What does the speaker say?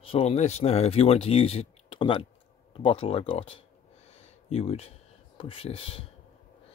So on this now, if you wanted to use it on that bottle I've got, you would push this.